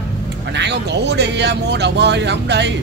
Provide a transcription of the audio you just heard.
Hồi nãy có cũ đi mua đồ bơi thì không đi.